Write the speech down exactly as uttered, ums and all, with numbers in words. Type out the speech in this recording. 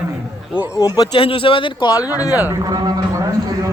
వంపు వచ్చేసి చూసేవా? దీని కాలు చూడు ఇది.